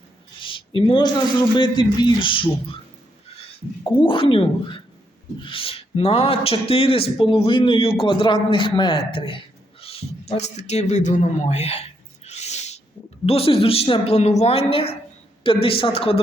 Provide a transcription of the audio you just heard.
І можна зробити більшу кухню на 4,5 квадратних метри. Ось такий вид воно має. Досить зручне планування. 50 квадратних.